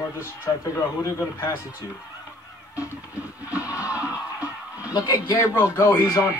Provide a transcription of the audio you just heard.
Just try to figure out who they're going to pass it to. Look at Gabriel go. He's on